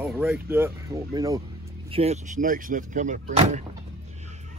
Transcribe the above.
All raked up. Won't be no chance of snakes and nothing coming up around here.